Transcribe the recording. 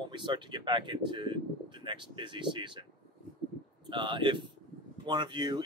When we start to get back into the next busy season. If one of you